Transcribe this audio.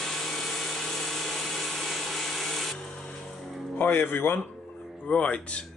Hi everyone. Right,